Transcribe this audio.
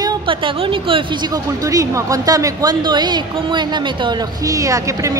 Patagónico de Fisicoculturismo, contame cuándo es, cómo es la metodología, qué premio.